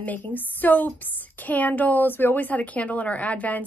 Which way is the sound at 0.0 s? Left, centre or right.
Left.